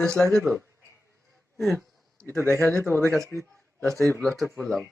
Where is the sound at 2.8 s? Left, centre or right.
Right.